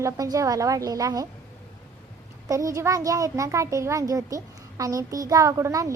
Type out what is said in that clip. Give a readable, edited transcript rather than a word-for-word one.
पण जेवायला वाढलेलं आहे. तर ही जी वांगी आहेत ना, काटेरी वांगी होती आणि ती गावाकडून आणली.